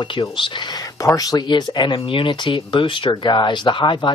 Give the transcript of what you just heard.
Molecules. Parsley is an immunity booster, guys. The high